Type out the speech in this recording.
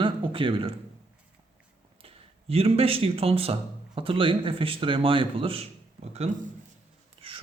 Okuyabilirim. 25 Newtonsa hatırlayın F eşittir ma yapılır. Bakın.